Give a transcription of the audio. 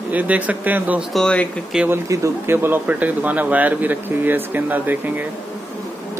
ये देख सकते हैं दोस्तों, एक केबल ऑपरेटर की दुकान है, वायर भी रखी हुई है इसके अंदर देखेंगे।